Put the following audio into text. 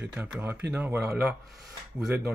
J'étais un peu rapide, hein. Voilà, là, vous êtes dans